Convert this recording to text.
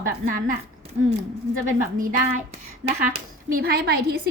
แบบนั้นอะมันจะเป็นแบบนี้ได้นะคะ มีไพ่ใบที่